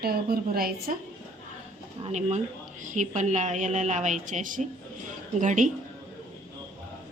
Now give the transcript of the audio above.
भरभरायचं आणि मग ही पण याला लावायची अशी घडी.